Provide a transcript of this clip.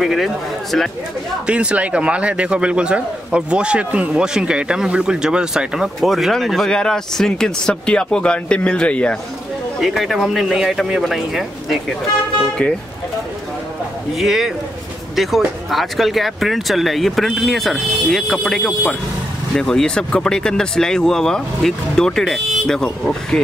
की रेंज, सिलाई 3 सिलाई का माल है देखो बिल्कुल सर। और वॉशिंग का आइटम है, बिल्कुल जबरदस्त आइटम है। और रंग वगैरह श्रिंकिंग सबकी आपको गारंटी मिल रही है। एक आइटम हमने नई आइटम ये बनाई है, देखिए सर। ओके, ये देखो आजकल क्या है प्रिंट चल रहा है, ये प्रिंट नहीं है सर, ये कपड़े के ऊपर देखो, ये सब कपड़े के अंदर सिलाई हुआ हुआ एक डॉटेड है देखो। ओके।